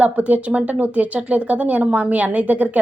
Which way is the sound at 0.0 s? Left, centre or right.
Right.